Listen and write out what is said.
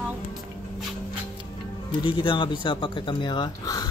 Jadi kita nggak bisa pakai kamera.